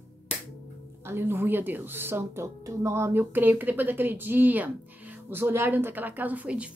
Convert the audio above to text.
Aleluia, Deus, santo é o teu nome. Eu creio que depois daquele dia, os olhares dentro daquela casa foi